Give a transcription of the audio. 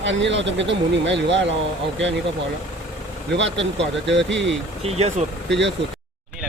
อันนี้เราจำเป็นต้องหมุนอีกไหมหรือว่าเราเอาแค่นี้ก็พอแล้ว หรือว่าจนกว่าจะเจอที่ ที่เยอะสุด ที่เยอะสุด นี่แหละ